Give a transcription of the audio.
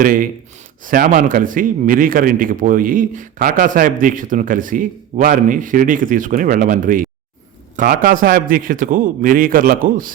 శ్యామను కలిసి మిరీకర్ ఇంటికి పోయి కాకాసాహెబ్ దీక్షితును కలిసి వారిని షిరిడీకి తీసుకుని వెళ్ళమనిరి. కాకాసాహెబ్ దీక్షితుకు మిరీకర్లకు